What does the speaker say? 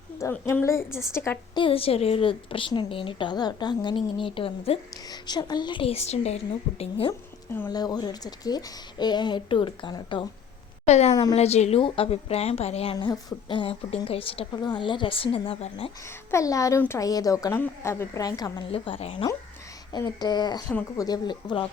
നമ്മൾ just cut ചെയ്ത് ചെറിയൊരു പ്രശ്നം ഉണ്ടായിരുന്നു കേട്ടോ, അതാട്ടോ അങ്ങനെ ഇങ്ങനെയായിട്ട് വന്നത്. പക്ഷെ നല്ല ടേസ്റ്റ് ഉണ്ടായിരുന്നു പുഡിങ്. നമ്മൾ ഓരോരുത്തർക്ക് ഇട്ട് കൊടുക്കുകയാണ് കേട്ടോ. അപ്പോൾ ഇതാ നമ്മളെ ജലു അഭിപ്രായം പറയാണ് ഫുഡിങ് കഴിച്ചിട്ടപ്പോൾ നല്ല രസമുണ്ടെന്നാണ് പറഞ്ഞത്. അപ്പോൾ എല്ലാവരും ട്രൈ ചെയ്ത് നോക്കണം, അഭിപ്രായം കമൻറ്റിൽ പറയണം. എന്നിട്ട് നമുക്ക് പുതിയ വ്ളോഗ്.